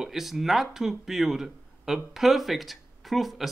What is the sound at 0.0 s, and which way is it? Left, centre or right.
Speech, centre.